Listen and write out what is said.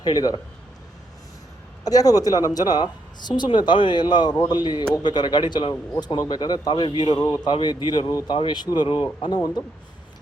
ಹೇಳಿದ್ದಾರೆ. ಅದು ಯಾಕೋ ಗೊತ್ತಿಲ್ಲ, ನಮ್ಮ ಜನ ಸುಮ್ಮನೆ ತಾವೇ ಎಲ್ಲ ರೋಡಲ್ಲಿ ಹೋಗ್ಬೇಕಾದ್ರೆ, ಗಾಡಿ ಓಡಿಸ್ಕೊಂಡು ಹೋಗ್ಬೇಕಾದ್ರೆ ತಾವೇ ವೀರರು, ತಾವೇ ಧೀರರು, ತಾವೇ ಶೂರರು ಅನ್ನೋ ಒಂದು.